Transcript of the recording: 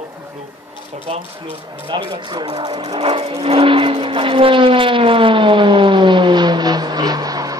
Club, Verbandsclub Navigation.